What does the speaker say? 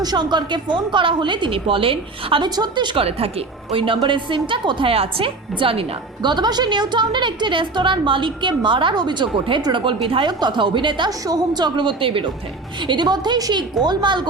শঙ্করকে phone করা হলে তিনি বলেন, আমি ছত্তিশগড়ে থাকি, ওই নম্বরের সিমটা কোথায় আছে জানি না। গত মাসে নিউ টাউনের একটি রেস্তোরাঁর মালিককে মারার অভিযোগ ওঠে তৃণমূল বিধায়ক তথা অভিনেতা সোহম চক্রবর্তীর বিরুদ্ধে। ইতিমধ্যেই সেই গোলমাল।